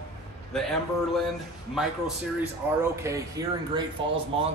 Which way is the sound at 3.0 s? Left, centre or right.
Centre.